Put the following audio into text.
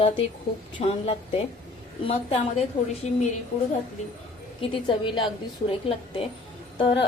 ती खूप छान लागते. मग त्यामध्ये थोडीशी मिरीपूड घातली की ती चवीला अगदी सुरेख लागते. तर.